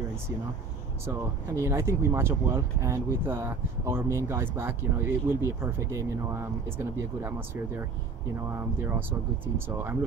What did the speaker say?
You know. So, I mean, I think we match up well, and with our main guys back, you know, it will be a perfect game. You know, it's going to be a good atmosphere there. You know, they're also a good team, so I'm looking.